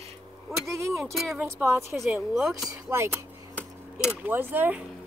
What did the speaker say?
We're digging in two different spots because it looks like it was there.